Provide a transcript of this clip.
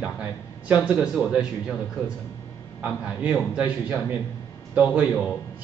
打开。像这个是我在学校的课程安排，因为我们在学校里面都会有。